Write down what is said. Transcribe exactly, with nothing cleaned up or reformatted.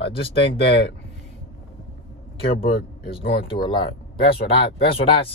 I just think that Kell Brook is going through a lot. That's what I that's what I